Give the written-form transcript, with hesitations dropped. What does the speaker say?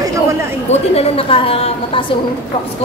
Wala eh. Buti na lang mataas yung Crocs ko.